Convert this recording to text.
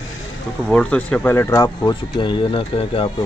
क्योंकि वोल्ट तो इसके पहले ड्रॉप हो चुके हैं, ये ना कहें कि आपके।